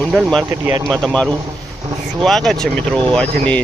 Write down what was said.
Gondal market યાર્ડમાં તમારું સ્વાગત છે મિત્રો. આજની